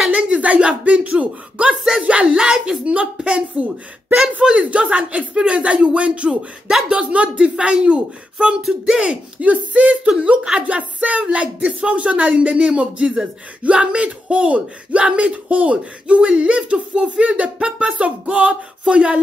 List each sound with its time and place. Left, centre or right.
0.1 s speech: right
2.2 s a woman's voice: centre
2.8 s speech: right
8.6 s a woman's voice: centre
9.4 s speech: right
10.7 s speech: right